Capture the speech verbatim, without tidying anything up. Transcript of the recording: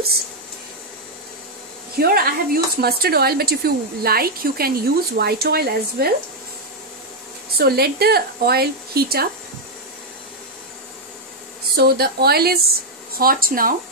Here I have used mustard oil, but if you like, you can use white oil as well. So let the oil heat up. So the oil is hot now.